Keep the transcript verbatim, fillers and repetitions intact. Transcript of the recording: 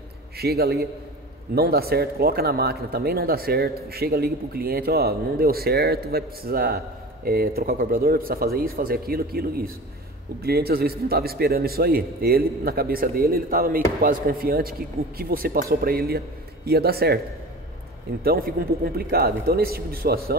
Chega ali, não dá certo, coloca na máquina, também não dá certo. Chega, liga pro cliente, ó, não deu certo, vai precisar é, trocar o carburador, precisa fazer isso, fazer aquilo, aquilo, isso. O cliente às vezes não estava esperando isso aí. Ele, na cabeça dele, ele estava meio que quase confiante que o que você passou para ele ia, ia dar certo. Então fica um pouco complicado. Então nesse tipo de situação,